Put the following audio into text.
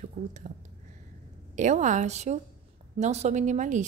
Dificultando. Eu acho, não sou minimalista.